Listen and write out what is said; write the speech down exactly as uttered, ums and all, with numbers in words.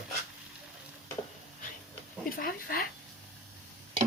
ปิดฝาปิดฝา